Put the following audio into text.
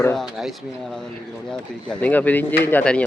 Ice மீன் பிரிக்கிறபடியாக பிரிக்காது. நீங்கள் பிரிஞ்சு இங்கே தனியாக.